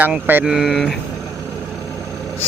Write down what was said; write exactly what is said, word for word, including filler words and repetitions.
ยังเป็น